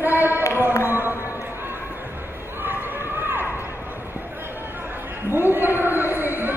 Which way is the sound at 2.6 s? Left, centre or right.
Right.